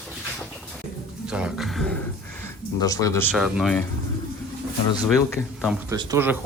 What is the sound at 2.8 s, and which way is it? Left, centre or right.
Speech, left.